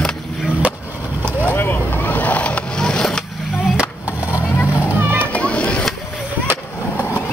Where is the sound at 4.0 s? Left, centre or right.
Right.